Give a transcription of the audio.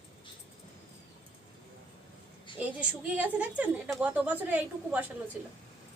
এই যে শুকিয়ে গেছে দেখছেন, এটা গত বছরে এইটুকু বসানো ছিল।